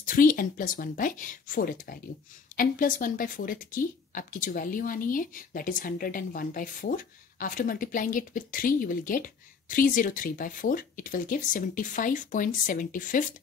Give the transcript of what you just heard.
3n plus 1 by 4th value. N plus 1 by 4th की आपकी जो value आनी है, that is 101 by 4. After multiplying it with 3, you will get 303 by 4. It will give 75.75.